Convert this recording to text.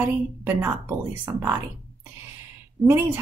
But not bully somebody. Many